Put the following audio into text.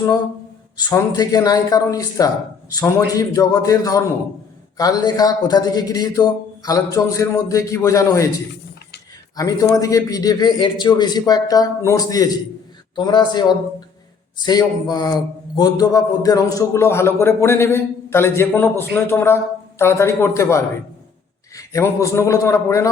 সম থেকে নাই কারো নিস্তার, সমজীব জগতের ধর্ম, কার লেখা, কোথা থেকে গৃহীত, আলোচ্য অংশের মধ্যে কি বোঝানো হয়েছে? আমি তোমাদেরকে পিডিএফে এর চেয়েও বেশি কয়েকটা নোটস দিয়েছি, তোমরা সেই গদ্য বা পদ্যের অংশগুলো ভালো করে পড়ে নেবে, তাহলে যে কোনো প্রশ্নই তোমরা তাড়াতাড়ি করতে পারবে এবং প্রশ্নগুলো তোমরা পড়ে নাও।